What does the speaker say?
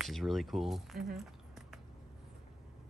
Which is really cool. Mm-hmm.